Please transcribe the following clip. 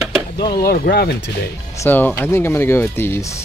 I've done a lot of grabbing today. So I think I'm gonna go with these.